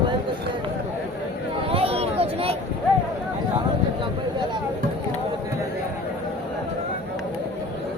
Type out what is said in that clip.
ఈడికి వచ్చినాయి.